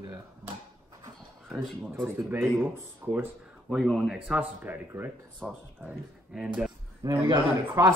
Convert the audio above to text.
First, you want to toasted bagel, of course. What are you going next? Sausage patty, correct? Sausage patty. And then we got to do the cross.